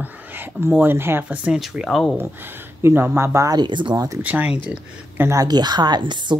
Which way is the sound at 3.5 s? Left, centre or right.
Right.